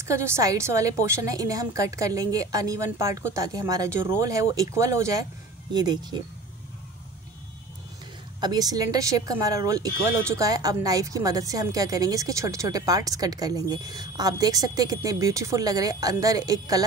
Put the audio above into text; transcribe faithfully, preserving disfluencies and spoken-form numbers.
इसका जो साइड्स वाले पोर्शन है इन्हें हम कट कर लेंगे अनइवन पार्ट को, ताकि हमारा जो रोल है वो इक्वल हो जाए। ये देखिए, अब ये सिलेंडर शेप का हमारा रोल इक्वल हो चुका है। अब नाइफ़ की मदद से हम क्या करेंगे, इसके छोटे छोटे पार्ट्स कट कर लेंगे। आप देख सकते हैं कितने ब्यूटीफुल लग रहे हैं। अंदर एक कलर।